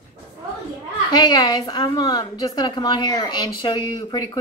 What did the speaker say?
Oh, yeah. Hey guys, I'm just gonna come on here and show you pretty quick.